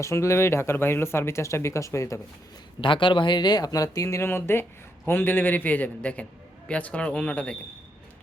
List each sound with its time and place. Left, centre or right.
0.0 s speech: left
2.8 s speech: left
4.3 s a man's voice: left; by 7.5 s centre